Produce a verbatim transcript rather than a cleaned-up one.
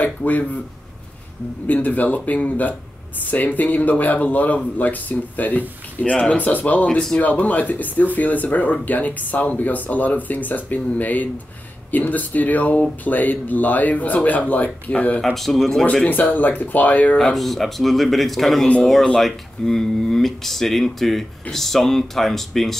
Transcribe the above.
Like we've been developing that same thing, even though we have a lot of like synthetic instruments as well on this new album. I th- still feel it's a very organic sound because a lot of things has been made in the studio, played live. Also, we have like uh, more Absolutely, but strings and like the choir. Abs- And absolutely, but it's kind of more like mix it into sometimes being.